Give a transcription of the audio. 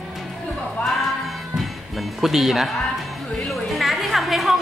คือแบบว่า มันผู้ดีนะ หลุยๆนะที่ทำให้ห้อง